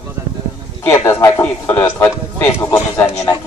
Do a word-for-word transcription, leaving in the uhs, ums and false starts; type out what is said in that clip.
Kérdezd meg, hívd föl őt, vagy Facebookon üzenjél neki.